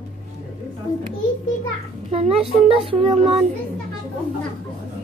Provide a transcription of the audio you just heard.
Und ich wieder. Nein, sind das wir, Mann.